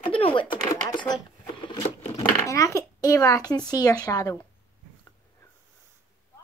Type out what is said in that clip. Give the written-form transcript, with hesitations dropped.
I don't know what to do actually. And Ava, I can see your shadow.